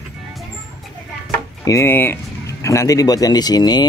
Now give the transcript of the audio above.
Ini nanti dibuatkan di sini.